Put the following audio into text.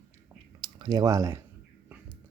เขาเรียกว่าอะไร